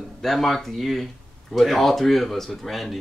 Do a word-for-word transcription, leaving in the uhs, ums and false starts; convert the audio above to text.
That marked the year. With all three of us, with Randy.